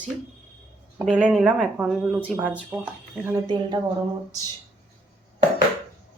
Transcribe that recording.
বেলে নিলাম, এখন লুচি ভাজবো। এখানে তেলটা গরম হচ্ছে।